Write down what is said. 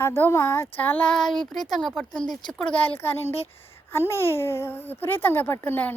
దోమ చాలా విపరీతంగా పడుతుంది. చిక్కుడుకాయలు కానివ్వండి, అన్నీ విపరీతంగా పట్టున్నాయండి.